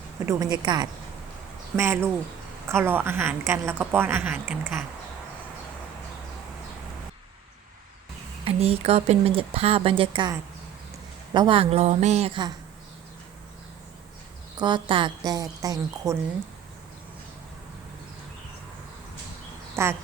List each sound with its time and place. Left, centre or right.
0.3 s speech: centre
8.4 s speech: right
11.3 s speech: right
14.6 s speech: centre
19.7 s speech: centre